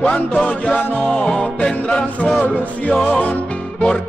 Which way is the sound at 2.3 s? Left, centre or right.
Left.